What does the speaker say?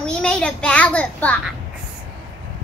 We made a ballot box.